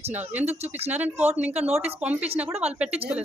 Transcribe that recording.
ఎందుకు చూపించినారని కోర్టుని ఇంకా నోటీస్ పంపించినా కూడా వాళ్ళు పెట్టించుకోలేదు.